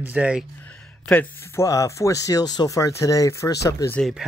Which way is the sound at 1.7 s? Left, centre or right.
Left.